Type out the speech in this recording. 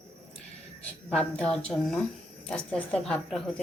ভাপ দেওয়ার জন্য। আস্তে আস্তে ভাপটা হতে।